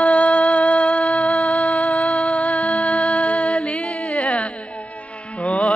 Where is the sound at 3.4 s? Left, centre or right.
Centre.